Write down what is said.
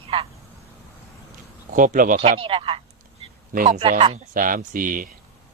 ค่ะ ครบแล้วบ่ครับ แค่นี้แหละค่ะ หนึ่ง ครบแล้วค่ะ สองสามสี่